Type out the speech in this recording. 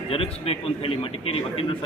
ಜರುಗಿಸಬೇಕು ಅಂತ ಹೇಳಿ ಮಡಿಕೇರಿ ವಕೀಲರ.